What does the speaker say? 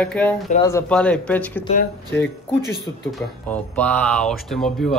Трябва да запаля и печката, че е кучесто тука. Опа, още ма бива.